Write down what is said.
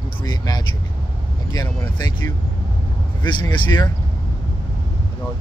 Can create magic. Again, I want to thank you for visiting us here at our